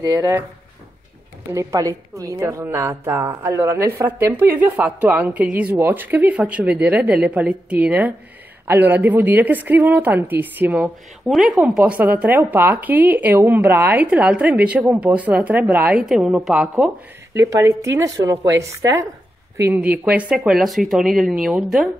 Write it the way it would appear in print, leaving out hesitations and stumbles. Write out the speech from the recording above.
Vedere le palettine. Tornata. Allora, nel frattempo io vi ho fatto anche gli swatch che vi faccio vedere delle palettine. Allora, devo dire che scrivono tantissimo. Una è composta da tre opachi e un bright, l'altra invece è composta da tre bright e un opaco. Le palettine sono queste, quindi questa è quella sui toni del nude.